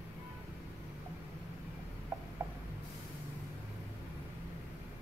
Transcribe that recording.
(no speech)